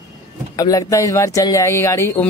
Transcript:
अब लगता है इस बार चल जाएगी गाड़ी।